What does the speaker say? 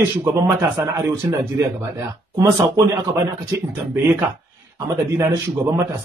Shugaban matasa na arewacin Najeriya gaba ɗaya, kuma sako ne aka bani aka ce in tambaye ka a madadina na shugaban matasa.